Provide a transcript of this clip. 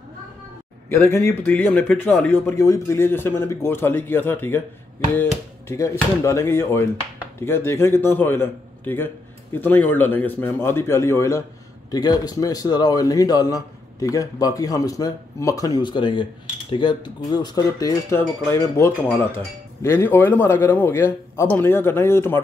ये देखें जी, पतीली हमने फिर चढ़ा ली ऊपर, ये वही पतीली है जिससे मैंने अभी गोश्त खाली किया था, ठीक है। ये ठीक है, इसमें हम डालेंगे ये ऑयल, ठीक है। देखें कितना सा ऑयल है, ठीक है, इतना ही ऑयल डालेंगे इसमें हम, आधी प्याली ऑयल है, ठीक है। इसमें इससे ज़्यादा ऑयल नहीं डालना, ठीक है। बाकी हम इसमें मक्खन यूज़ करेंगे, ठीक है, क्योंकि उसका जो टेस्ट है वो कढ़ाई में बहुत कमाल आता है। लेकिन जी ऑयल हमारा गर्म हो गया है। अब हमने क्या करना है, ये टमाटर।